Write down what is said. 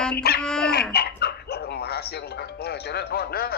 ารย์ค่ะ เออ มาหาเสียงมา เออ เจริญพรเด้อ